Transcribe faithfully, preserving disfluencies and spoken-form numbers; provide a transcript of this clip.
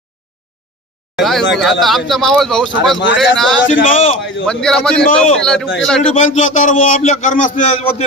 काय आता आमचा मावस भाऊ सुभाष घोडे ना सचिन भाऊ, मंदिरामध्ये सचिन भाऊ, ड्युटीला ड्युटीला शिर्डी बंद होता भाऊ आपल्या कर्माच्या वतीने.